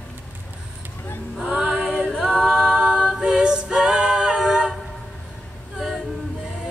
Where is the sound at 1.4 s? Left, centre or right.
Centre.